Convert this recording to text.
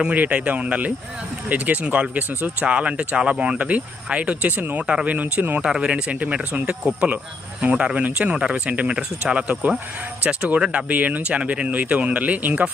Intermediate అయితే ఉండాలి. Education qualifications చాలా అంటే చాలా బాగుంటుంది. హైట్ వచ్చేసి 160 నుంచి 162 సెంటీమీటర్స్ ఉంటే కుప్పలు, 160 నుంచి 160 సెంటీమీటర్స్ చాలా తక్కువ. చెస్ట్ కూడా 77 నుంచి 82 అయితే ఉండాలి. ఇంకా.